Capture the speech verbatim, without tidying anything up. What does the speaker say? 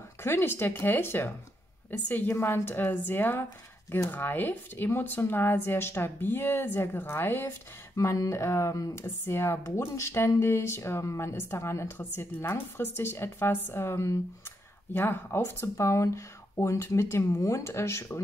König der Kelche. Ist hier jemand äh, sehr gereift, emotional sehr stabil, sehr gereift. Man ähm, ist sehr bodenständig, ähm, man ist daran interessiert, langfristig etwas ähm, ja, aufzubauen. Und mit dem Mond äh,